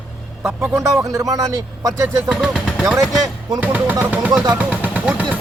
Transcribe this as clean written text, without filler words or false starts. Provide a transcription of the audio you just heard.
తప్పకుండా ఒక నిర్మాణాన్ని పర్చేజ్ చేసేటప్పుడు ఎవరైతే కొనుక్కుంటూ ఉంటారో కొనుగోలుదారులు పూర్తి.